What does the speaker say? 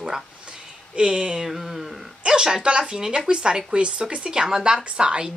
E ho scelto alla fine di acquistare questo che si chiama Dark Side.